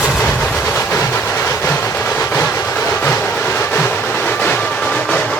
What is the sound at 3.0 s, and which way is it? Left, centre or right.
Train, left.